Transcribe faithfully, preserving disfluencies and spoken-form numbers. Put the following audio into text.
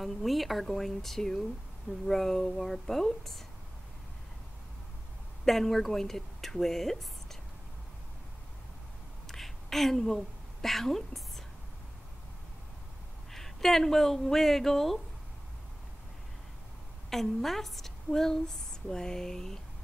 We are going to row our boat. Then we're going to twist, and we'll bounce. Then we'll wiggle, and last we'll sway.